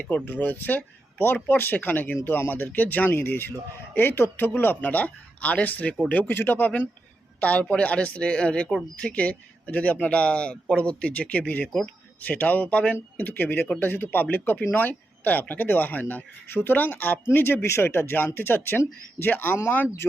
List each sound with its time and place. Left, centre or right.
0.3 s speech: left